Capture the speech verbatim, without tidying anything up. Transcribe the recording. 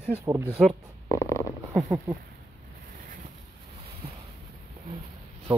This is for dessert. So.